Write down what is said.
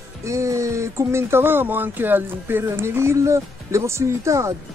E commentavamo anche per Neuville le possibilità.